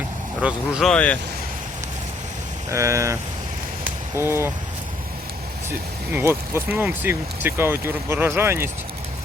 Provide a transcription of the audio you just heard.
Розгружає. Ну, в основному всіх цікавить урожайність.